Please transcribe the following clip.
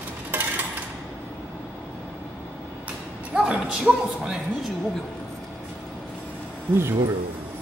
なんかでも違うんですかね、25秒。 25秒。